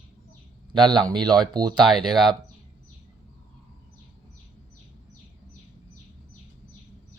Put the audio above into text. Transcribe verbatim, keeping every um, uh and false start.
ด้านหลังมีรอยปูไต่ด้วยครับ